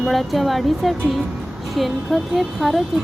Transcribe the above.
जांभळाच्या वाढीसाठी शेणखत हे फारच.